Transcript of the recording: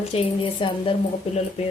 Change చేసి అందరు మగపిల్లల పేరు.